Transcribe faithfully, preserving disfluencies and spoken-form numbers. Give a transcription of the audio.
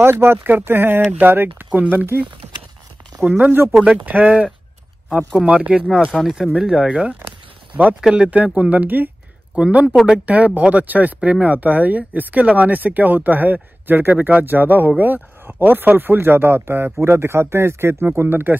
आज बात करते हैं डायरेक्ट कुंदन की। कुंदन जो प्रोडक्ट है आपको मार्केट में आसानी से मिल जाएगा। बात कर लेते हैं कुंदन की। कुंदन प्रोडक्ट है, बहुत अच्छा स्प्रे में आता है ये। इसके लगाने से क्या होता है, जड़ का विकास ज़्यादा होगा और फल फूल ज़्यादा आता है। पूरा दिखाते हैं इस खेत में कुंदन का।